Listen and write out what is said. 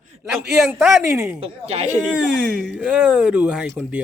ลำเอียงตานี่นี่ ตกใจ เออ ดูให้คนเดียว